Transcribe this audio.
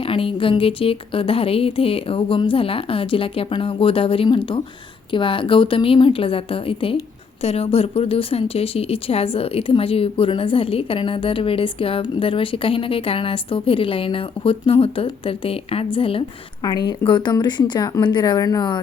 आणि गंगेची एक धारही इथे उगम झाला, जिला की आपण गोदावरी म्हणतो किंवा गौतमी म्हटलं जातं इथे. तर भरपूर दिवसांची अशी इच्छा आज इथे माझी पूर्ण झाली, कारण दरवेळेस किंवा दरवर्षी काही ना काही कारणास्तव फेरीला येणं होत नव्हतं, तर ते आज झालं. आणि गौतम ऋषींच्या मंदिरावरनं.